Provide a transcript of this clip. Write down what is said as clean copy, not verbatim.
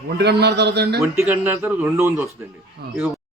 1:30 తర్వాత అండి? 1:30 తర్వాత రెండో వంతు వస్తుందండి. ఇక.